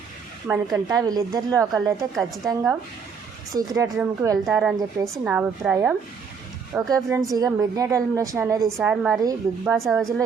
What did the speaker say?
మణికంఠ వీళ్ళిద్దరిలో ఒకళ్ళైతే ఖచ్చితంగా సీక్రెట్ రూమ్కి వెళ్తారని చెప్పేసి నా అభిప్రాయం. ఓకే ఫ్రెండ్స్, ఇక mid night elimination అనేది ఈసారి మరి బిగ్ బాస్ హౌస్లో.